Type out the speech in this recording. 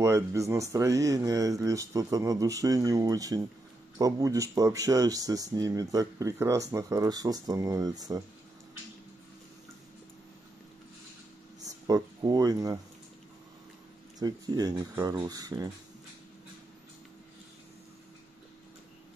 Бывает без настроения или что-то на душе не очень. Побудешь, пообщаешься с ними, так прекрасно, хорошо становится. Спокойно. Такие они хорошие.